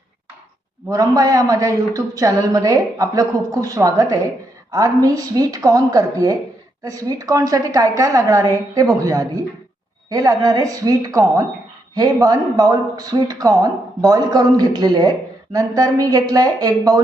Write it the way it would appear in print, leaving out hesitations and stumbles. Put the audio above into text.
मोरंबा या माझ्या यूट्यूब चॅनलमध्ये आपलं खूप खूप स्वागत आहे. आज मी स्वीट कॉर्न करते आहे. तर स्वीट कॉर्नसाठी काय काय लागणार आहे ते बघूया आधी. हे लागणार आहे स्वीट कॉर्न. हे 1 bowl sweet corn boil करून घेतलेले आहेत. नंतर मी घेतलं आहे एक बाऊल.